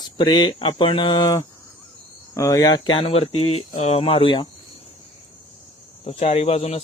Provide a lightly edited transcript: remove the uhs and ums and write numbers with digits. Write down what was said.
Spray आपण या कॅनवरती मारूया. तो चारी बाजून.